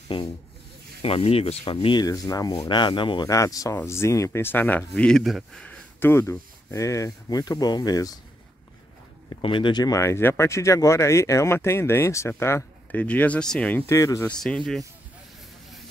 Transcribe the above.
Com amigos, famílias, namorado, namorado, sozinho, pensar na vida, tudo. É muito bom mesmo. Recomendo demais. E a partir de agora aí é uma tendência, tá? Ter dias assim, ó, inteiros assim de